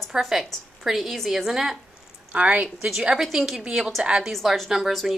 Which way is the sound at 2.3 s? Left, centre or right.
Right.